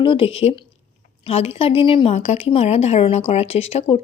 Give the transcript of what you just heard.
দেখে আগেকার দিনের মা কাকিমারা ধারণা করার চেষ্টা।